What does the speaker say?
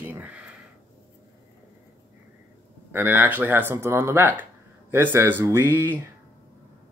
And it actually has something on the back. It says, we.